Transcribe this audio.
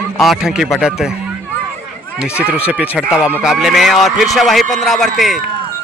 8 अंक की बढ़त निश्चित रूप से पिछड़ता हुआ मुकाबले में और फिर से वही पुनरावर्ती।